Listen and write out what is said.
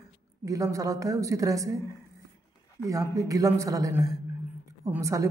गीला मसाला होता है, उसी तरह से यहाँ पे गीला मसाला लेना है और मसाले।